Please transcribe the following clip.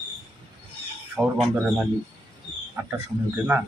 শহর বন্দরের মালিক 8টার সময় উঠে না।